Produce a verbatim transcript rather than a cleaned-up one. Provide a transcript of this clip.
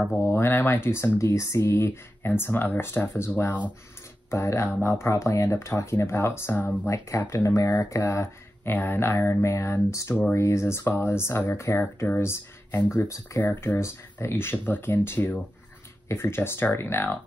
And I might do some D C and some other stuff as well. But um, I'll probably end up talking about some like Captain America and Iron Man stories, as well as other characters and groups of characters that you should look into if you're just starting out.